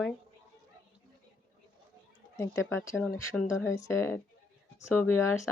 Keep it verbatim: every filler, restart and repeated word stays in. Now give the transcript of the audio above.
দেখতে পাচ্ছেন অনেক সুন্দর হয়েছে। So viewers.